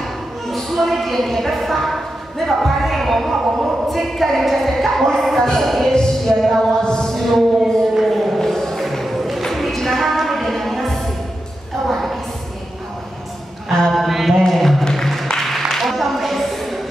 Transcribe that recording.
Nsuo no deɛ nka ɛbɛfa me papa ne wɔn a wɔn te kaa no kyɛ sɛ kaa Wɔnka sɛ Yesu yɛda wo ase oo. Nti megyina ha na meda Nyame ase ɛwɔ ade kɛseɛ a ɔyɛ ama me. Amen. Thomas.